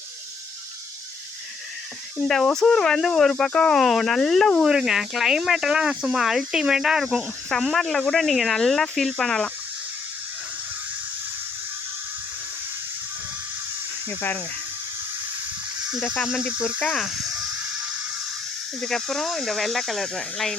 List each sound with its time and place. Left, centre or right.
2.2 s speech: centre
4.6 s speech: centre
14.1 s speech: left
15.9 s speech: centre
17.0 s speech: centre
18.8 s speech: centre